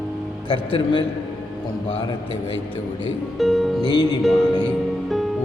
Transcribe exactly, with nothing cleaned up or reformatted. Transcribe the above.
கர்த்தர் மேல் உன் பாரத்தை வைத்துவிடு, நீதிமானை.